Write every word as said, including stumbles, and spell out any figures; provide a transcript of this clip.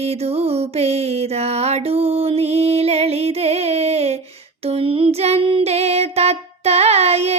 പെയ്താടു നീ ലളിതേ, തുഞ്ചന്റെ തത്തയെ.